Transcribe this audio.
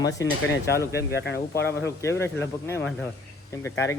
મશીનને કરીને ચાલુ, કેમ કે અટાણે ઉપાડવામાં થોડુંક કેવરે છે, લગભગ નહીં વાંધો, કેમ કે કારીગર.